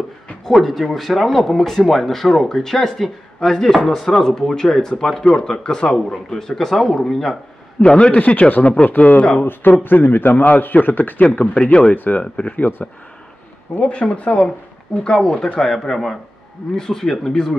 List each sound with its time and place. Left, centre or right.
0.5 s speech: centre
7.8 s speech: left
8.5 s speech: left
9.4 s a man's voice: left
10.3 s speech: left
10.6 s speech: left
11.2 s speech: left
11.9 s speech: left
13.7 s speech: left
15.0 s speech: centre
15.6 s speech: centre